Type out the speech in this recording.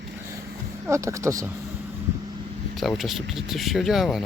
A tak to co? Cały czas tu coś się działa. No.